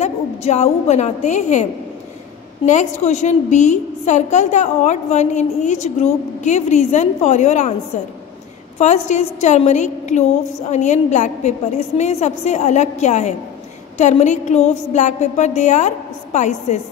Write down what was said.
उपजाऊ बनाते हैं। Next question B, circle the odd one in each group, give reason for your answer. First is turmeric, cloves, onion, black pepper. इसमें सबसे अलग क्या है? Turmeric, cloves, black pepper, they are spices.